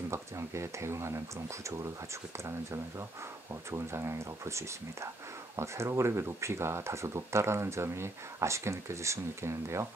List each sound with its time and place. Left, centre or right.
0.1 s speech: right
3.7 s speech: right